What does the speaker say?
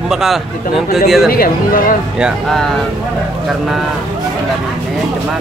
Bakal dengan kegiatan ini kayak Pembakal. Ya. Karena pandemi ini cuma.